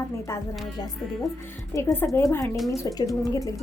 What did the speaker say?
नाही ताजं राहत जास्त दिवस. तर इकडे सगळे भांडे मी स्वच्छ धुवून घेतले.